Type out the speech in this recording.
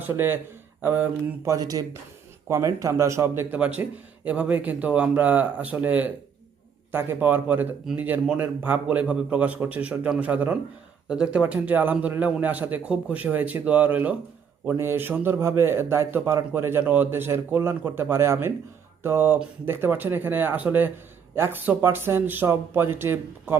আসলে positive comment আমরা সব দেখতে পাচ্ছি। এভাবেই কিন্তু আমরা আসলে তাকে পাওয়ার পরে নিজের মনের ভাবগুলো এভাবে প্রকাশ করছে জনসাধারণ। তো দেখতে পাচ্ছেন যে আলহামদুলিল্লাহ উনি আসাতে খুব খুশি হয়েছি, দোয়া রইল উনি সুন্দরভাবে দায়িত্ব পালন করে যেন দেশের কল্যাণ করতে পারে, আমিন। তো দেখতে পাচ্ছেন এখানে আসলে 100% সব পজিটিভ।